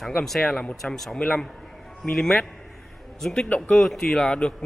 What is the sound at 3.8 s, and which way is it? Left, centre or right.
Speech, centre.